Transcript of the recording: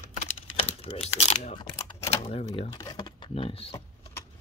Get the rest of these out. Oh, there we go. Nice.